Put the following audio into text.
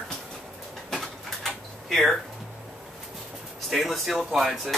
Here, stainless steel appliances.